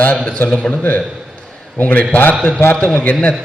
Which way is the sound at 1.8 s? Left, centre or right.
Left.